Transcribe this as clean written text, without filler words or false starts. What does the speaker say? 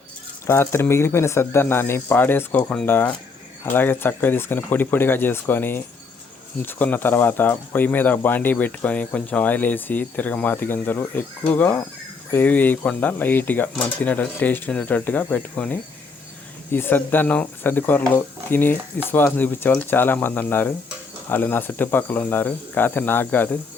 రాత్రి మిగిలిపోయిన సద్దన్నాన్ని పాడేసుకోకుండా అలాగే చక్కగా తీసుకొని పొడి పొడిగా చేసుకొని ఉంచుకున్న తర్వాత పొయ్యి మీద బాండీ పెట్టుకొని కొంచెం ఆయిల్ వేసి తిరగమాత గింజలు ఎక్కువగా ఏవి వేయకుండా లైట్గా మనం తినేటట్టు టేస్ట్ ఉండేటట్టుగా పెట్టుకొని ఈ సద్దన్నం సద్దికూరలు తిని విశ్వాసం చూపించే వాళ్ళు చాలామంది ఉన్నారు. వాళ్ళు నా చుట్టుపక్కల ఉన్నారు. కాకపోతే నాకు కాదు.